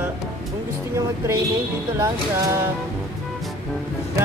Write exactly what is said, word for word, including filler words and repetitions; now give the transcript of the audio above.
Kung gusto niyo mag-training, dito lang sa.